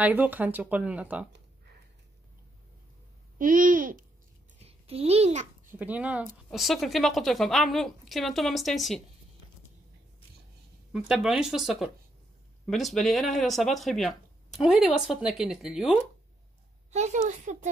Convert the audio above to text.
هاي ذوقها انت وقول لنا طا. بنينة. بنينة. السكر كما قلت لكم اعملوا كما أنتم مستانسين، ما تتبعونيش في السكر. بالنسبة لي أنا هذا ça va très bien. وهذه وصفتنا كانت لليوم. هذا وصفتنا.